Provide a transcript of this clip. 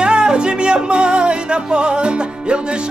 De minha mãe na porta, eu deixo.